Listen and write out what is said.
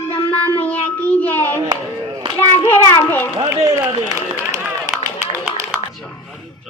जगदम्बा मैया की जय। राधे राधे। राधे राधे।